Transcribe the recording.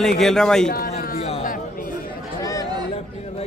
नहीं खेल रहा भाई।